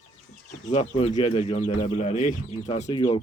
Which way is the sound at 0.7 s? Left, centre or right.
Left.